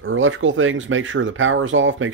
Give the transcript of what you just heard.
or electrical things, make sure the power's off, make